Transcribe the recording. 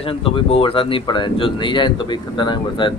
ને તો બી બહુ વરસાદ નહીં પડે, જો નહીં જાય ને તો બી ખતરનાક વરસાદ.